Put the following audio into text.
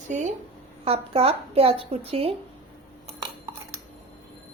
Half cup পেঁয়াজ কুচি।